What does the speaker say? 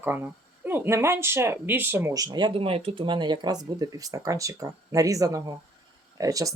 Ну, не менше, більше можна. Я думаю, тут у мене якраз буде півстаканчика нарізаного часнику.